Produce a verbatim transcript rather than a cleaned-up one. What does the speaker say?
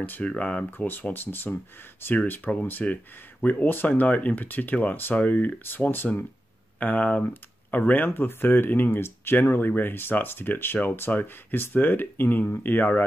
To um, cause Swanson some serious problems here. We also note in particular, so Swanson, um, around the third inning is generally where he starts to get shelled. So his third inning E R A